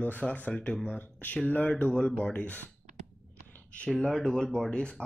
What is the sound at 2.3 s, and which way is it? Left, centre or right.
Speech, left.